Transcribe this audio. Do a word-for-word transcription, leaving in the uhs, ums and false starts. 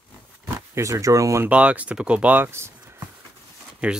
Here's your Jordan one box, typical box. Here's